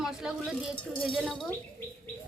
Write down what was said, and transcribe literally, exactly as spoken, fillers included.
মশলাগুলো দিয়ে একটু ভেজে নেব।